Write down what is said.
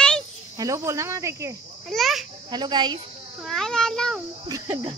Hello बोलना वहाँ देखिए। Hello guys.